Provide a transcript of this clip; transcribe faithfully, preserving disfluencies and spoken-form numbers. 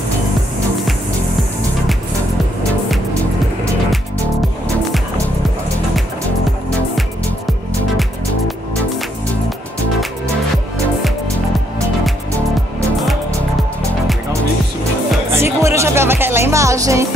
Segura, o chapéu vai cair lá embaixo, hein?